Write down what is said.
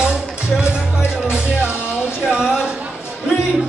Cheers, 3 cheers, 3.